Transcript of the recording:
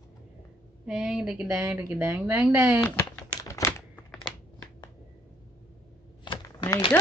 Dang, dang, dang, dang, dang, dang. There you go.